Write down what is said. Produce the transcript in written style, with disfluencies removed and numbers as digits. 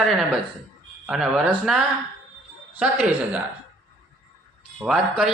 એને બચશે અને વર્ષના 36,000. વાત કરીએ.